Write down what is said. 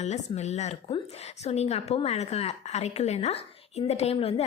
நல்லா ஸ்மெல்லாக இருக்கும். ஸோ நீங்கள் அப்போவும் ஏலக்காய் அரைக்கலைன்னா இந்த டைமில் வந்து.